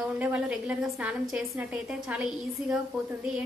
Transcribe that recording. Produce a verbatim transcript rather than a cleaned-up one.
ఉండే వాళ్ళు రెగ్యులర్గా స్నానం చేసినట్టయితే చాలా ఈజీగా పోతుంది.